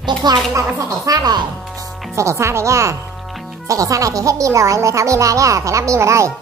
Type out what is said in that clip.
Tiếp theo chúng ta có xe cảnh sát này. Xe cảnh sát này nhá. Xe cảnh sát này thì hết pin rồi, anh mới tháo pin ra nhá, phải lắp pin vào đây.